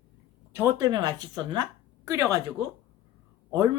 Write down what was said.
저것 때문에 맛있었나? 끓여가지고. 얼마.